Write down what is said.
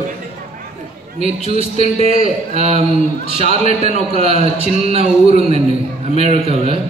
మీరు చూస్తుంటే షార్లెట్ అని ఒక చిన్న ఊరు ఉందండి అమెరికాలో.